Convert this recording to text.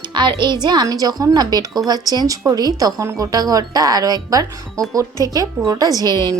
আর এই যে আমি যখন না bed cover change করি তখন গোটা ঘরটা আরও একবার ওপর থেকে পুরোটা ঝেড়ে নিই।